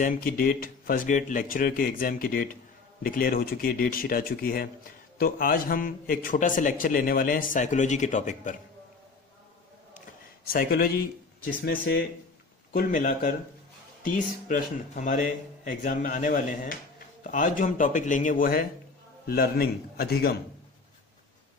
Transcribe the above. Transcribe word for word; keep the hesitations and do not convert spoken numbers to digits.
Exam की date, first grade lecturer के exam की डेट डिक्लेयर हो चुकी है, डेट शीट आ चुकी है। तो आज हम एक छोटा सा लेक्चर लेने वाले हैं साइकोलॉजी के टॉपिक पर। साइकोलॉजी जिसमें से कुल मिलाकर तीस प्रश्न हमारे एग्ज़ाम में आने वाले हैं। तो आज जो हम टॉपिक लेंगे वो है लर्निंग, अधिगम।